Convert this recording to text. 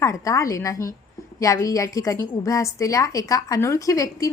काढता आले नाही. यावेळी या ठिकाणी उभ्या असलेल्या एका अनोळखी व्यक्तीने.